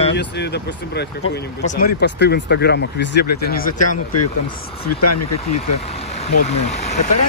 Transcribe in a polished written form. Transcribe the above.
Если, допустим, брать какую-нибудь. Посмотри посты в инстаграмах, везде, блядь, они затянутые, там, с цветами какие-то модные. Это.